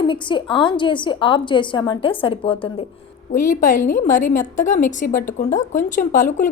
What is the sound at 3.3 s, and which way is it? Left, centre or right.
Speech, left.